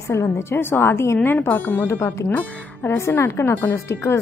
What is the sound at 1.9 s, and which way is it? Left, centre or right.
Speech, left.